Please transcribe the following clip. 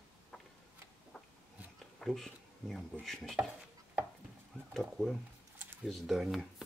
Вот. Плюс необычность. Вот такое издание.